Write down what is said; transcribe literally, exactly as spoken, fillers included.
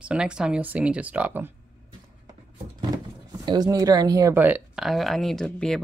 So next time you'll see me just drop them. It was neater in here, but I, I need to be able